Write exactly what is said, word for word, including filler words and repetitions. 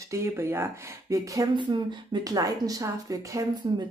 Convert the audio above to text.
Stäbe, ja. Wir kämpfen mit Leidenschaft, wir kämpfen mit